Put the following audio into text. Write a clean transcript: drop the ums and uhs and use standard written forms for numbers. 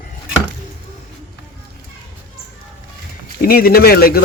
ഇനി ഇതിന്റെ മേളിലേക്ക്.